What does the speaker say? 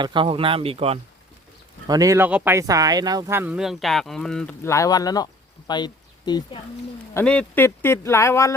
เข้าห้องน้ำอีกก่อน วันนี้เราก็ไปสายนะทุกท่านเนื่องจากมันหลายวันแล้วเนาะไปตี อันนี้ติดหลายวัน